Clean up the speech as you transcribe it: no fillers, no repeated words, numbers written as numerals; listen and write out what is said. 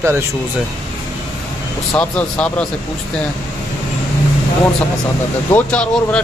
प्यारे शूज़ है। और साबरा से पूछते हैं कौन सा पसंद आता है। दो चार और।